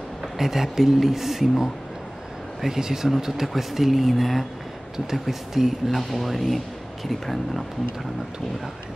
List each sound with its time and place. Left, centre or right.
0.4 s speech: centre
2.7 s speech: centre
5.9 s speech: centre